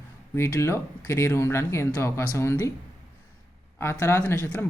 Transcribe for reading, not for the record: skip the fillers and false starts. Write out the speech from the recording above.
వీటిల్లో కెరీర్ ఉండడానికి ఎంతో అవకాశం ఉంది. ఆ తర్వాత నక్షత్రం.